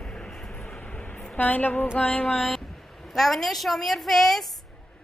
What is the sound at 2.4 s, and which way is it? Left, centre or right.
A woman's voice, centre.